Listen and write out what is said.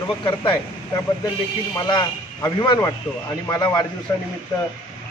सर्व करताय त्याबद्दल देखील मला अभिमान वाटतो आणि मला वाढदिवसानिमित्त.